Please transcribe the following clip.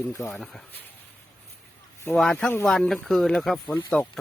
นก่อนนะครับ เมื่อวานทั้งวันทั้งคืนแล้วครับ ฝนตก